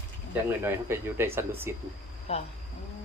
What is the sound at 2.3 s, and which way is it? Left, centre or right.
Speech, left.